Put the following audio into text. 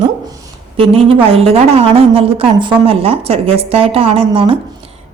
പിന്നെ ഇനി wild card ആണ് എന്നുള്ളത് കൺഫേം അല്ല, ഗസ്റ്റായിട്ടാണ് എന്നാണ്.